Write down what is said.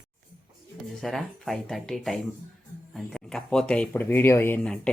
చూసారా, 5:30 టైం అంతే. ఇంకా పోతే ఇప్పుడు వీడియో ఏంటంటే.